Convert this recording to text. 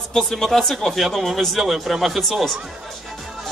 После мотоциклов, я думаю, мы сделаем прям официоз.